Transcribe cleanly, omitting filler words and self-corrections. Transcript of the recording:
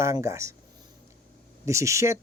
Batangas. 17.